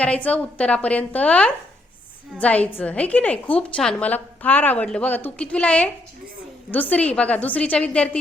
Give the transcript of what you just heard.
करायचं? उत्तरापर्यंत जायचं, है की नाही? खूप छान, मला फार आवडलं. बघा, तू कितवीला आहे? दुसरी. बघा, दुसरीच्या विद्यार्थी.